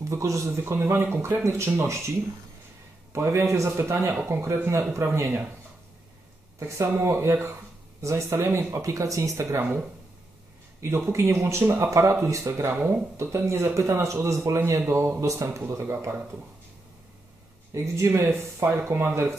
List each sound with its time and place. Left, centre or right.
0.0 s speech: right
6.6 s speech: right
10.8 s speech: right
12.7 s speech: right
13.2 s speech: right
17.9 s speech: right